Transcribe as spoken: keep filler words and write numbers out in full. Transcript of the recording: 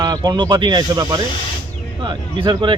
কর্ণপাতই না এসব ব্যাপারে। হ্যাঁ, বিশেষ করে।